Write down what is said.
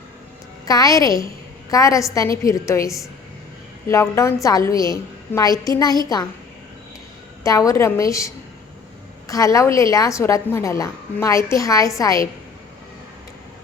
काय रे, का रस्त्याने फिरतोयस? लॉकडाऊन चालूये, माहिती नाही का? त्यावर रमेश खालावलेल्या स्वरात म्हणाला, माहिती हाय साहेब.